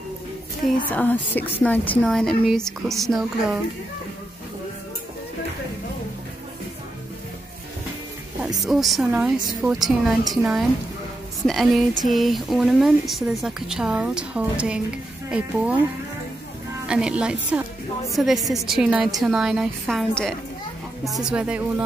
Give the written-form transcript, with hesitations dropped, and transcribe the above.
These are 6.99, a musical snow globe. That's also nice, 14.99. It's an LED ornament, so there's like a child holding a ball and it lights up. So this is 2.99, I found it. This is where they all are.